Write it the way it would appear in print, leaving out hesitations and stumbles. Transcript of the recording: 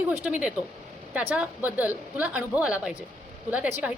गोष्ट मी देतो त्याच्याबद्दल तुला अनुभव आला पाहिजे, तुला त्याची काही.